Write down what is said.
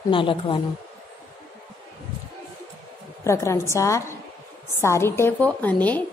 ન લખવાનું. પ્રકરણ 4, સારી ટેવો અને